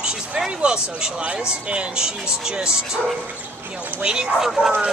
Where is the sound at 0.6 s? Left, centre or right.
Right.